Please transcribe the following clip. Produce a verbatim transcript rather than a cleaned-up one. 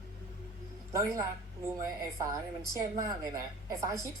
แล้วที่รักรู้ไหมไอ้ฟ้าเนี่ยมันเครียดมากเลยนะ ไอ้ฟ้าคิด